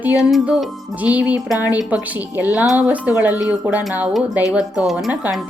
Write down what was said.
ಪ್ರತಿಯೊಂದು ಜೀವಿ, ಪ್ರಾಣಿ, ಪಕ್ಷಿ ಎಲ್ಲ ವಸ್ತುಗಳಲ್ಲಿಯೂ ಕೂಡ ನಾವು ದೈವತ್ವವನ್ನು ಕಾಣ್ತೀವಿ.